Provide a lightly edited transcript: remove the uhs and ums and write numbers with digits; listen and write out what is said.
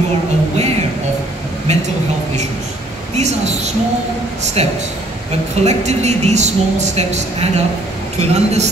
Are aware of mental health issues. These are small steps, but collectively these small steps add up to an understanding.